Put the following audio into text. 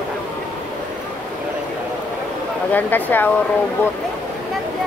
Maganda siya, oh, robot.